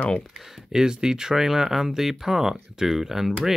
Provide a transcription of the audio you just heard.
Help is the trailer and the park dude. And